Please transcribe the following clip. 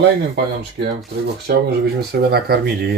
Kolejnym pajączkiem, którego chciałbym, żebyśmy sobie nakarmili.